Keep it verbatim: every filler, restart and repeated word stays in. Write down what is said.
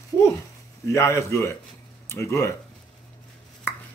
Woo. Yeah, that's good. It's good.